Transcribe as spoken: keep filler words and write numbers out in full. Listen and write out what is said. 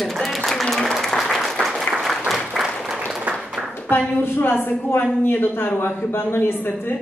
Serdecznie. Pani Urszula Sekuła nie dotarła chyba, no niestety.